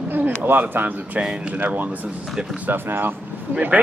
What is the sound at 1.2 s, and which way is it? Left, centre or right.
Speech, centre.